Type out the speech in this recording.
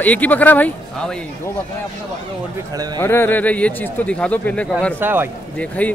एक ही बकरा भाई? हाँ भाई, दो बकरे अपने बकरे और भी खड़े हुए हैं। अरे अरे अरे, ये चीज तो दिखा दो पहले कवर। है भाई। देखा ही।